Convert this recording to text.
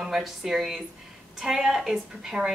Witch series, Teia is preparing